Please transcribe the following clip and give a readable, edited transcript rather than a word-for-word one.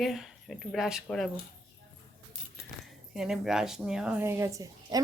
একটু ব্রাশ করাবো, এখানে ব্রাশ নেওয়া হয়ে গেছে।